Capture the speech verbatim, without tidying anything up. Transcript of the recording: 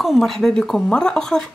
مرحبا بكم مرة أخرى في.